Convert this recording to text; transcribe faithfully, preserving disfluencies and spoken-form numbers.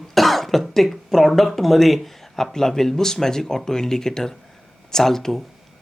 प्रत्येक प्रॉडक्टमध्ये आपला वेलबूस्ट magic auto indicator चालतो.